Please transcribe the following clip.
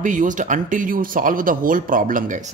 Be used until you solve the whole problem, guys.